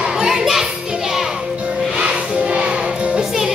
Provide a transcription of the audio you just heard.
We're Nescabat. We're